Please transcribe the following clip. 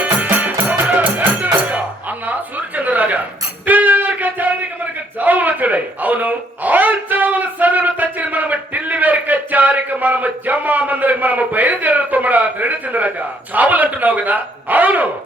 అన్న సూర్యచంద్రరాజా, ఢిల్లీ కచేరీకి మనకు జావులు వచ్చాయి. అవును. ఆ జావుల చదువులు తెచ్చి మనము ఢిల్లీ వేరు కచేరీకి మనము జమా మందిరికి మనము బయలుదేరుతాం చంద్రరాజా. చావులు అంటున్నావు కదా? అవును.